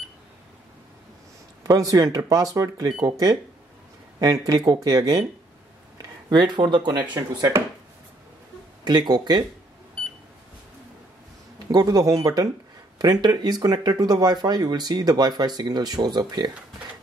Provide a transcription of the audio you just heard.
Once you enter password, click OK and click OK again. Wait for the connection to set up. Click OK. Go to the home button. Printer is connected to the Wi-Fi. You will see the Wi-Fi signal shows up here.